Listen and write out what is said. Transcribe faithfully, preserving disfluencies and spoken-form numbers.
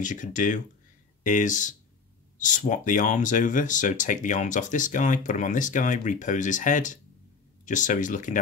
You could do is swap the arms over, so take the arms off this guy, put them on this guy, repose his head, just so he's looking down.